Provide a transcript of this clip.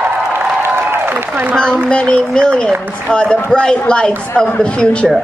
How many millions are the bright lights of the future?